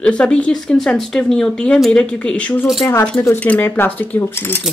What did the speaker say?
सभी की skin sensitive नहीं होती है, मेरे क्योंकि इश्यूज होते हैं हाथ में, तो इसलिए मैं प्लास्टिक की हुक्स यूज़ नहीं।